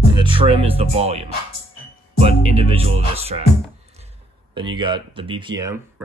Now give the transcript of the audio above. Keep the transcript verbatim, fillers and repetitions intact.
And the trim is the volume, but individual to this track. Then you got the B P M.